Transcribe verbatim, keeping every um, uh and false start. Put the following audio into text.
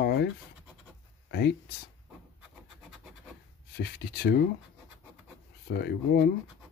Five, eight, fifty-two, thirty-one.